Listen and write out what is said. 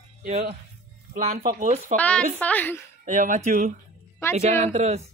Yuk. Pelan, fokus, fokus. Pelan, pelan. Ayo maju. Maju. Pegangan terus.